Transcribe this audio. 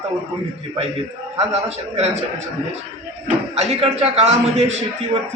उरकून घेतली पाहिजेत. हा झाला शेतकऱ्यांसाठी संदेश. अलीकडच्या काळामध्ये शेतीवरती.